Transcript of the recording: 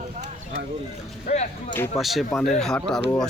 এই পাশে পানের হাট আরও।